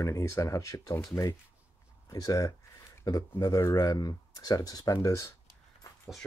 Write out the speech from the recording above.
And he's then had shipped on to me. Is another set of suspenders. I'll show.